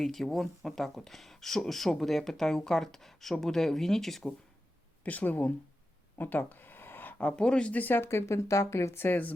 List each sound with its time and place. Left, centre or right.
0.0 s speech: centre
5.0 s speech: left
8.1 s speech: left